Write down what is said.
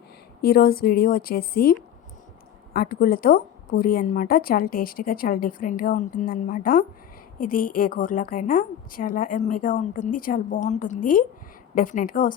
ఈరోజు వీడియో వచ్చేసి అటుకులతో పూరి అనమాట. చాలా టేస్టీగా, చాలా డిఫరెంట్గా ఉంటుందన్నమాట. ఇది ఏ కూరలోకైనా చాలా ఎమ్మీగా ఉంటుంది, చాలా బాగుంటుంది. డెఫినెట్గా.